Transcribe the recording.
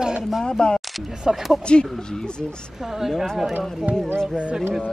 My body. Jesus knows my body is ready.